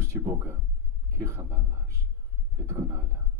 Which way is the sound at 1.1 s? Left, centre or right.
Right.